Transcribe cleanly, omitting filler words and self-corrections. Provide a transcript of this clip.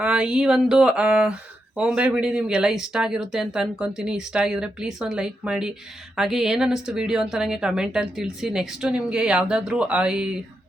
ಈ ಒಂದು home remedy ನಿಮಗೆಲ್ಲ ಇಷ್ಟ ಆಗಿರುತ್ತೆ ಅಂತ ಅನ್ಕೊತೀನಿ. ಇಷ್ಟ ಆಗಿದ್ರೆ ಪ್ಲೀಸ್ ಒಂದು ಲೈಕ್ ಮಾಡಿ. ಹಾಗೆ ಏನನ್ನಿಸ್ತು ವಿಡಿಯೋ ಅಂತ ನನಗೆ ಕಮೆಂಟಲ್ಲಿ ತಿಳಿಸಿ. ನೆಕ್ಸ್ಟು ನಿಮಗೆ ಯಾವುದಾದ್ರೂ ಈ